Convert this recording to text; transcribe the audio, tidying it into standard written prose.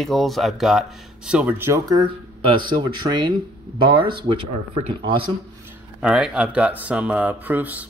Eagles. I've got Silver Joker, Silver Train bars, which are freaking awesome. All right, I've got some proofs.